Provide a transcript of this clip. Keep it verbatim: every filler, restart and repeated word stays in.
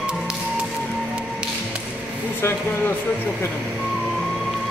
Bu senkronizasyon çok önemli.